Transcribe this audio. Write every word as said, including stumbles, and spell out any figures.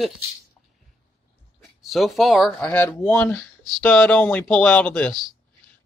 So far, I had one stud only pull out of this.